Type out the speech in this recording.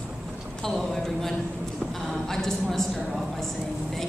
Hello, everyone. I just want to start off by saying thank